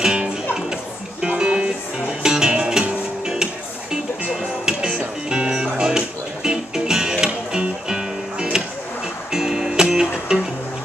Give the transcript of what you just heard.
That sounds like it'd be hard to play. Yeah.